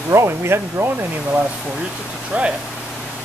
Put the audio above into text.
Growing. We hadn't grown any in the last 4 years, just to try it.